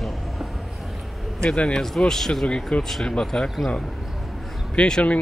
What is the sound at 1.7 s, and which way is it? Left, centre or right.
Speech, centre.